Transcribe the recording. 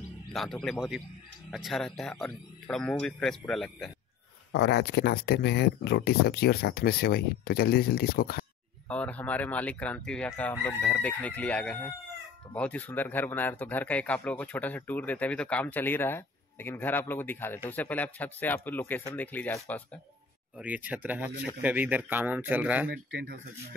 दांतों के लिए बहुत ही अच्छा रहता है और थोड़ा मुंह भी फ्रेश पूरा लगता है। और आज के नाश्ते में है रोटी सब्जी और साथ में सेवई। तो जल्दी से जल्दी इसको खा। और हमारे मालिक क्रांति भैया का हम लोग घर देखने के लिए आ गए हैं। तो बहुत ही सुंदर घर बना रहे हैं। तो घर का एक आप लोगों को छोटा सा टूर देते हैं। अभी तो काम चल ही रहा है, लेकिन घर आप लोगों को दिखा देते हैं। उससे पहले आप छत से आप लोकेशन देख लीजिए आसपास का। और ये छत रहा, छत पे अभी इधर काम वाम चल रहा है। Tent house.